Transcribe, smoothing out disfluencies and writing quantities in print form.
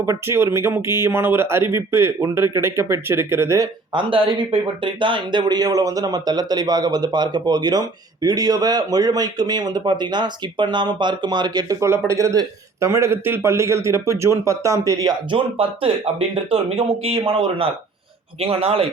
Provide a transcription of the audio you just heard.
பற்றி ஒரு மிக முக்கியமான ஒரு அறிவிப்பு ஒன்று கிடைக்க பெற்றிருக்கிறது. அந்த அறிவிப்பை பற்றி தான் இந்த வீடியோவில் வந்து நம்ம தெள்ள தெளிவாக வந்து பார்க்க போகிறோம். வீடியோவை முழுமைக்குமே வந்து பார்த்தீங்கன்னா ஸ்கிப் பண்ணாம பார்க்குமாறு கேட்டுக்கொள்ளப்படுகிறது. தமிழகத்தில் பள்ளிகள் திறப்பு ஜூன் 10ஆம் தேதியா? ஜூன் 10 அப்படின்றது ஒரு மிக முக்கியமான ஒரு நாள். ஓகேங்களா? நாளை.